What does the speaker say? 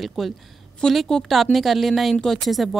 बिल्कुल fully cooked आपने कर लेना इनको अच्छे से।